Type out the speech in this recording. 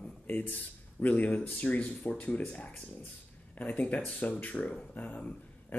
It's really a series of fortuitous accidents. And I think that's so true. And